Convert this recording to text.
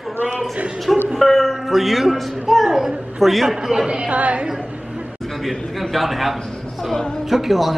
For you? For you? Hi. It's gonna be bound to happen. So. Took you long.